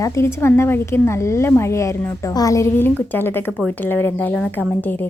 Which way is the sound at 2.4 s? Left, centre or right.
Left.